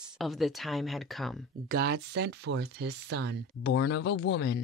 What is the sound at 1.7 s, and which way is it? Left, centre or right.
Speech, right.